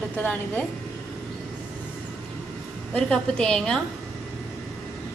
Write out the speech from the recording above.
എടുത്തതാണിത്. ഒരു കപ്പ് തേങ്ങ.